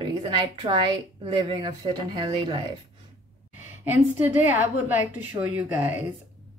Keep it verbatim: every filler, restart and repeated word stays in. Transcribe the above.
And I try living a fit and healthy life. Hence today I would like to show you guys.